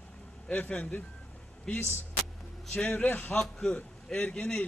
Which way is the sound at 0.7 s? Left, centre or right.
Left.